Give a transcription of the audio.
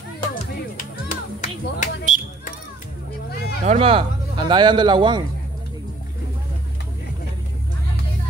Norma, anda dando la one.